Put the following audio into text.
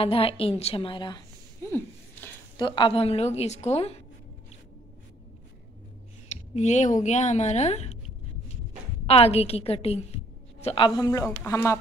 आधा इंच हमारा। तो अब हम लोग इसको, ये हो गया हमारा आगे की कटिंग। तो अब हम।